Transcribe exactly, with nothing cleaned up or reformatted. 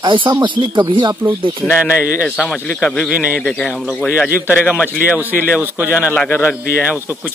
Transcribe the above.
ऐसा मछली कभी आप लोग देखे? नहीं नहीं, ऐसा मछली कभी भी नहीं देखे हम लोग। वही अजीब तरह का मछली है, उसीलिए उसको जो है ना लाकर रख दिए हैं, उसको कुछ।